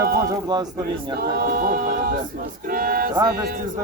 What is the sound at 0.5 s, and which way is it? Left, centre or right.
Speech, centre.